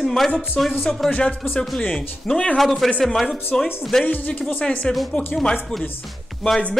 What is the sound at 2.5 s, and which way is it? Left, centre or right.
Speech, centre.